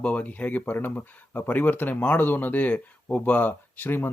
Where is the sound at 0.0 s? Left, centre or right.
Centre.